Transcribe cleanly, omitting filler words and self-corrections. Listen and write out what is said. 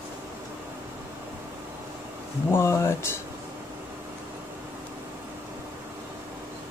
What?